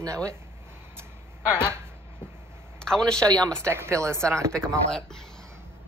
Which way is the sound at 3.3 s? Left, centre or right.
Right.